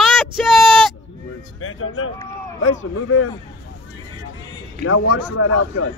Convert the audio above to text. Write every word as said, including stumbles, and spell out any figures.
Watch it! Mason, move in. Now watch for that outcut.